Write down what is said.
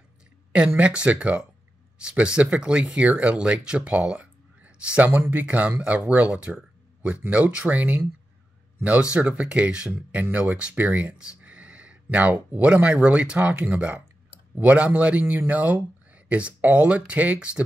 In Mexico, specifically here at Lake Chapala, someone become a realtor with no training, no certification, and no experience. Now, what am I really talking about? What I'm letting you know is all it takes to